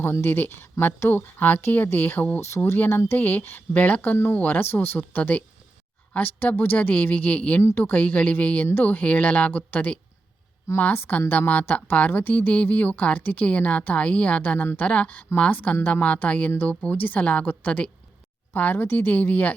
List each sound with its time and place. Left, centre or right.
0.0 s speech: left